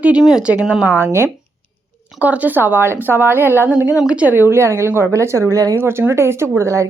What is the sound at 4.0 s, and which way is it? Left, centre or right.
Speech, centre.